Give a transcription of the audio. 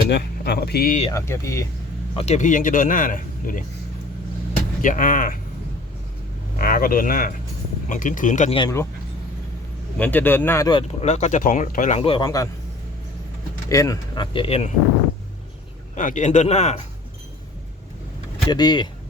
นะอ่ะ P อ่ะเกียร์ P อ่ะเกียร์ P ยังจะเดินหน้านะดูดิ เกียร์ R R ก็เดินหน้า มันขืนๆกันยังไงไม่รู้ เหมือนจะเดินหน้าด้วย แล้วก็จะถอยหลังด้วยพร้อมกัน N อ่ะเกียร์ N อ่ะเกียร์ N เดินหน้า เกียร์ D